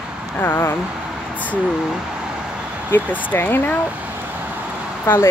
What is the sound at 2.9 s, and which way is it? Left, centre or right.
Speech, left.